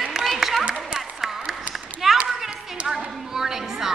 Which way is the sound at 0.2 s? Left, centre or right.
Centre.